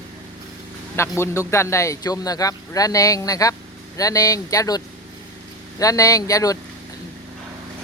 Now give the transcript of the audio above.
นักบุญทุกท่านได้ชมนะครับระแนงนะครับระแนงจรุด ระแนงจรุด